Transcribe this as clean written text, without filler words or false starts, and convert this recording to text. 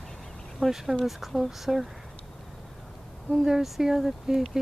I wish I was closer. And there's the other baby.